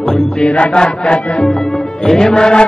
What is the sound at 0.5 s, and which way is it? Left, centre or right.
Music, left.